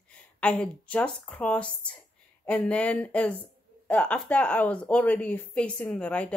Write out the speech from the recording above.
I had just crossed, and then as after I was already facing the right